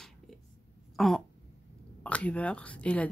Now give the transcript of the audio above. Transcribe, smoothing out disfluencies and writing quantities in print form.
En reverse et la